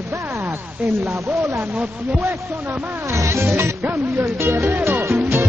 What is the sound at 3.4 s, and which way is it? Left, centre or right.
Music, right.